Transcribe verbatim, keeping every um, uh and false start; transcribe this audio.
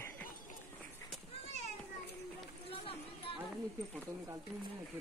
नीचे फोटो निकालते हैं।